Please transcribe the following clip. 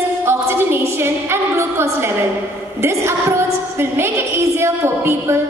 Oxygenation and glucose level. This approach will make it easier for people.